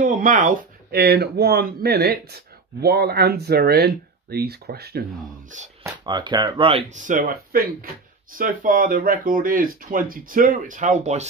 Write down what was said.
Your mouth in 1 minute while answering these questions. Okay, right, so I think so far the record is 22. It's held by